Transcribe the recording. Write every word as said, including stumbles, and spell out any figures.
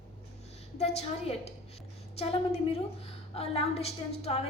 The Chariot. చాలామంది మీరు long distance travel.